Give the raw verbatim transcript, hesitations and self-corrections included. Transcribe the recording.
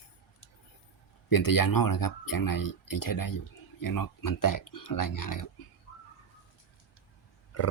เปลี่ยนแต่ยางนอกนะครับยางในยังใช้ได้อยู่ยางนอกมันแตกรายงานนะครับ